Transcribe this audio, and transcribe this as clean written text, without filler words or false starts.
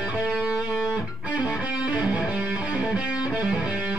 (no speech)